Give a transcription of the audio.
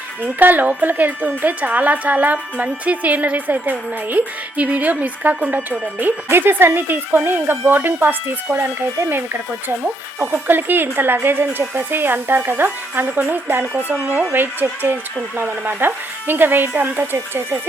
ఇంకా లోపలికి వెళ్తుంటే చాలా చాలా మంచి సీనరీస్ అయితే ఉన్నాయి. ఈ వీడియో మిస్ కాకుండా చూడండి. లగేజెస్ అన్నీ తీసుకొని ఇంకా బోర్డింగ్ పాస్ తీసుకోవడానికి అయితే మేము ఇక్కడికి వచ్చాము. ఒక్కొక్కరికి ఇంత లగేజ్ అని చెప్పేసి అంటారు కదా, అందుకని దానికోసము వెయిట్ చెక్ చేయించుకుంటున్నాం అనమాట. ఇంకా వెయిట్ అంతా చెక్ చేసేసి.